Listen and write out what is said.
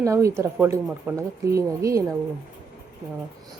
ನಾವು ಈ ಥರ ಫೋಲ್ಡಿಂಗ್ ಮಾಡ್ಕೊಂಡಾಗ ಕ್ಲೀನಾಗಿ ನಾವು.